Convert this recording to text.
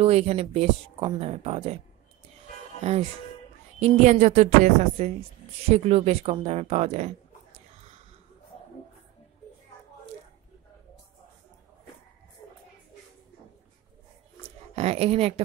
এখানে বেশ কম দামে পাওয়া যায়। ইন্ডিয়ান যত ড্রেস আছে সেগুলো বেশ কম দামে পাওয়া যায়। এখানে একটা।